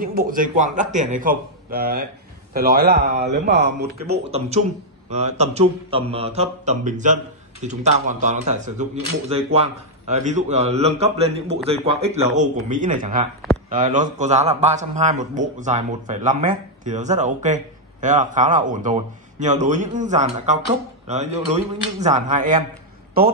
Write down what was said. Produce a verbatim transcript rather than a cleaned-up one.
Những bộ dây quang đắt tiền hay không? Đấy, phải nói là nếu mà một cái bộ tầm trung, tầm trung, tầm thấp, tầm bình dân thì chúng ta hoàn toàn có thể sử dụng những bộ dây quang. Đấy, ví dụ là nâng cấp lên những bộ dây quang ích lờ ô của Mỹ này chẳng hạn. Đấy, nó có giá là ba trăm hai mươi một bộ, dài một phẩy năm mét thì nó rất là ok, thế là khá là ổn rồi. Nhờ đối với những dàn là cao cấp, đấy, đối với những dàn hai em tốt.